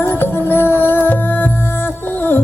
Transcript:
ธนา